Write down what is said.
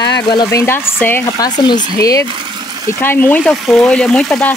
Água, ela vem da serra, passa nos regos e cai muita folha, muito pedaço.